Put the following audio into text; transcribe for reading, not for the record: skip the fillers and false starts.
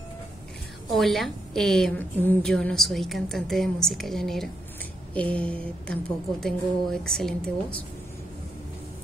Hola, yo no soy cantante de música llanera, tampoco tengo excelente voz.